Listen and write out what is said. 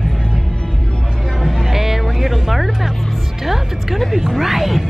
And we're here to learn about some stuff. It's gonna be great.